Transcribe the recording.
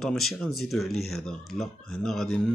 ماشي غنزيدو عليه هذا، لا، هنا غادي.